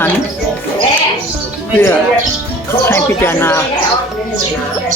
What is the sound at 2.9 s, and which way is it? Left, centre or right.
Speech, left.